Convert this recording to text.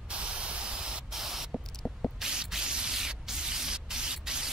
(no speech)